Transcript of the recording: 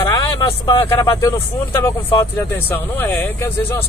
Ah, mas o cara bateu no fundo e tava com falta de atenção. Não é, é que às vezes é umas